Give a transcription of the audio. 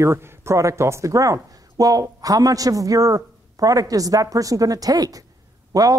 Your product off the ground. Well, how much of your product is that person going to take? Well,